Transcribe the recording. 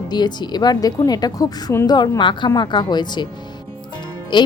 দিয়েছি। এবার দেখুন এটা খুব সুন্দর মাখা মাখা হয়েছে। এই।